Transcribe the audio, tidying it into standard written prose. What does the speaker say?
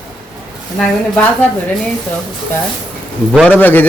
না, বাজার ধরে নিয়ে এসো ফুচকা। বড় ব্যাগে।